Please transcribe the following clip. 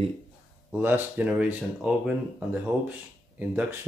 Last generation oven and the hobs, induction.